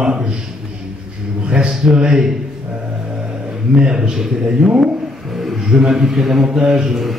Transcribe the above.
Je resterai maire de Châtelaillon, je m'impliquerai davantage.